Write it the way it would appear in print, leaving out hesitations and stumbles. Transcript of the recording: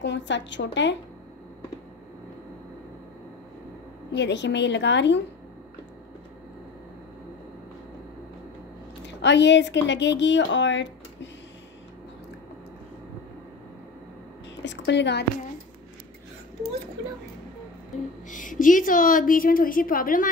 कौन सा छोटा है। ये देखिए मैं ये लगा रही हूँ और ये इसके लगेगी और इसको लगा दिया है, बहुत खुला हुआ है जी। तो बीच में थोड़ी सी प्रॉब्लम।